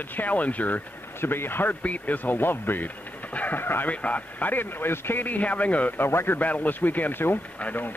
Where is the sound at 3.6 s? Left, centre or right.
Left.